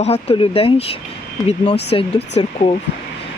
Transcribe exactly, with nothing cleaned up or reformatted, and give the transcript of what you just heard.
Багато людей відносять до церков.